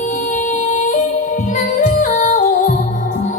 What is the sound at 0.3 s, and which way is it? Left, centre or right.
Yodeling, left.